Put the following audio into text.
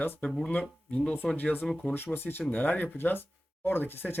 Ve bunu Windows 10 cihazımın konuşması için neler yapacağız? Oradaki seçenekleri